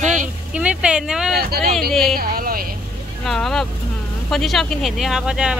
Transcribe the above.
กินไม่เป็นนะไม่ดี อร่อย หรอแบบคนที่ชอบกินเห็ดนี่ครับเขาจะ